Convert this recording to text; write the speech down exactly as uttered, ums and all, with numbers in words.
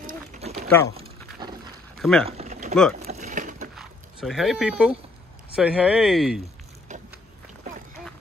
Doll, come here. Look. Say hey, people. Say hey.